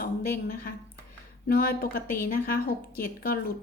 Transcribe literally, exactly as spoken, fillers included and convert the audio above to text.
องเด้งนะคะ น้อยปกตินะคะหกเจ็ดก็หลุด